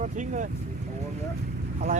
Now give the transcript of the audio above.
ทิ้งเลย อะไร